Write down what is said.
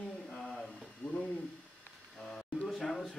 गुरुङ सानो।